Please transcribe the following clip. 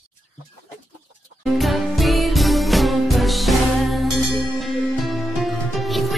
Kapiling mo pa siya.